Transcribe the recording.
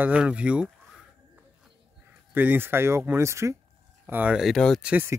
অসাধারণ view, Pelling skywalk monastery. আর এটা হচ্ছে।